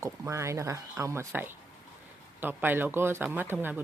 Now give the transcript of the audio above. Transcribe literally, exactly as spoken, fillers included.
กบไม้นะคะ เอามาใส่ ต่อไปเราก็สามารถทำงานบน